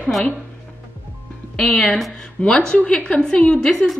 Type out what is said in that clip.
Point. And once you hit continue, this is